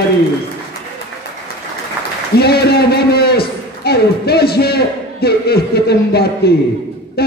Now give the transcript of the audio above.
Y ahora vamos al fallo de este combate.